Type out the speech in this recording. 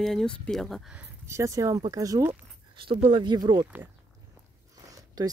Я не успела. Сейчас я вам покажу, что было в Европе. То есть.